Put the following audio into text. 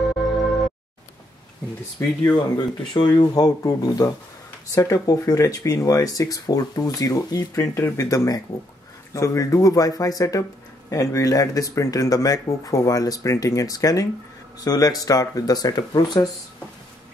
In this video, I'm going to show you how to do the setup of your HP Envy 6420E printer with the MacBook. So we'll do a Wi-Fi setup and we'll add this printer in the MacBook for wireless printing and scanning. So let's start with the setup process.